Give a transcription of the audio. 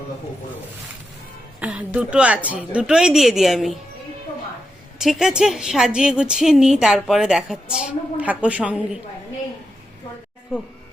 দুটো আছে, দুটোই দিয়ে দিই আমি। ঠিক আছে, সাজিয়ে গুছিয়ে নিই, তারপরে দেখাচ্ছি, থাকো সঙ্গে। দেখো।